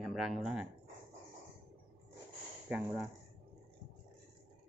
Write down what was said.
Hàm răng của nó nè, răng của nó.